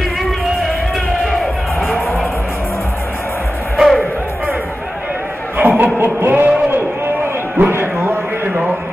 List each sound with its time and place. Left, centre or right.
1.2 s music: centre
3.7 s music: centre
5.6 s chuckle: right
5.9 s music: right
7.5 s a sound: right